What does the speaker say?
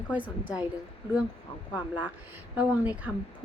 ค่อยสนใจเรื่องของความรัก ระวังในคำ